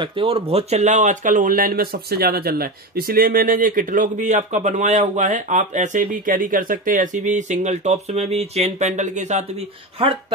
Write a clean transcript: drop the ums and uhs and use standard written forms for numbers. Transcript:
सकते हो। और बहुत चल रहा है आजकल ऑनलाइन में, सबसे ज्यादा चल रहा है, इसलिए मैंने ये कैटलॉग भी आपका बनवाया हुआ है। आप ऐसे भी कैरी कर सकते हैं, ऐसी भी सिंगल टॉप्स में भी, चेन पैंडल के साथ भी, हर